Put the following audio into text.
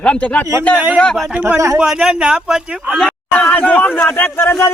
રામ ચકરા. એમ નહીં, પછી મને બધા ના પછી. આ જો નાટક કરે છે.